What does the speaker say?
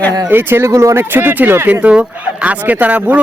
এই ছেলেগুলো অনেক ছোট ছিল, কিন্তু আজকে তারা বড়।